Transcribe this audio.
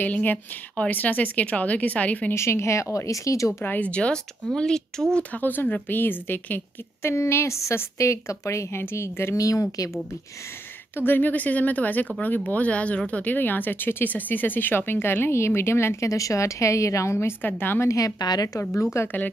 है और इस तरह से इसके ट्राउज़र की सारी फिनिशिंग है और इसकी जो price just only 2000 rupees. देखें कितने सस्ते कपड़े हैं जी गर्मियों के, वो भी। तो गर्मियों के सीज़न में तो वैसे कपड़ों की बहुत ज़्यादा ज़रूरत होती है, तो यहाँ से अच्छी अच्छी सस्ती सस्ती शॉपिंग कर लें। ये मीडियम लेंथ के अंदर शर्ट है, ये राउंड में इसका दामन है, पैरेट और ब्लू का कलर।